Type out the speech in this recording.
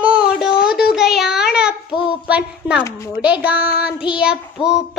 മോടോതുകയാണപ്പൂപ്പൻ, നമ്മുടെ ഗാന്ധിയപ്പൂപ്പൻ.